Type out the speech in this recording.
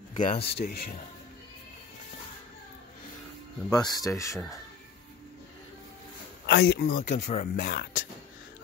Gas station. The bus station. I am looking for a mat.